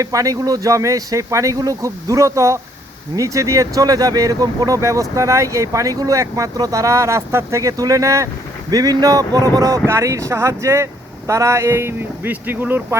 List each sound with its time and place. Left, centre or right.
0.0 s speech: right